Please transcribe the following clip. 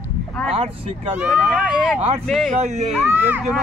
आठ सिक्का लेना, आठ सिक्का एक।